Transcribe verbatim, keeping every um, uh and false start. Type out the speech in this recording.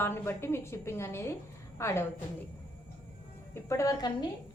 దాన్ని బట్టి మీకు షిప్పింగ్ అనేది యాడ్ అవుతుంది. ఇప్పటి వరకు అన్ని.